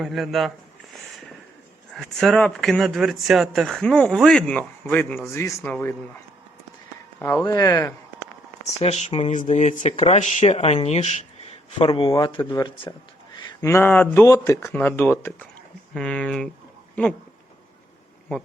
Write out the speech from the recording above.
Виглядає. Царапки на дверцятах. Ну, видно, видно, звісно, видно. Але це ж, мені здається, краще, аніж фарбувати дверцята. На дотик. Ну, от.